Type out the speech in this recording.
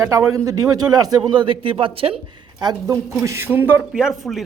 এটা আবার কিন্তু ডিমে চলে আসছে বন্ধুরা, দেখতেই পাচ্ছেন একদম খুবই সুন্দর pair, fully.